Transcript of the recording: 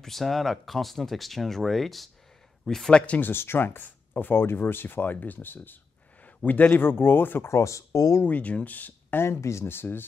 At constant exchange rates, reflecting the strength of our diversified businesses. We deliver growth across all regions and businesses.